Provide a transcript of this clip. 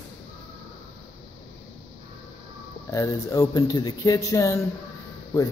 That is open to the kitchen with